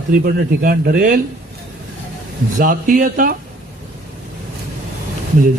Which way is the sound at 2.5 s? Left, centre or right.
Right.